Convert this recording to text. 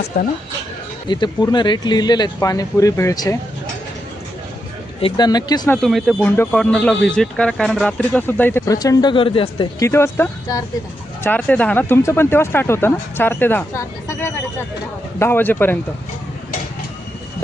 असतं ना. इथे पूर्ण रेट लिहिलेले आहेत पाणीपुरी भेळचे. एकदा नक्कीच ना तुम्ही इथे भोंडे कॉर्नरला व्हिजिट करा, कारण रात्रीचा सुद्धा इथे प्रचंड गर्दी असते. किती वाजता? 4 ते 10. 4 ते 10 ना? तुमचं पण तेव्हा स्टार्ट होतं ना, 4 ते 10? 4 सगळ्या गाड्या 4 ते 10. 10 वाजेपर्यंत.